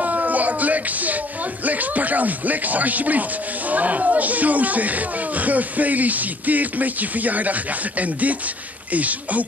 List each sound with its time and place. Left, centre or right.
0.0 s speech: right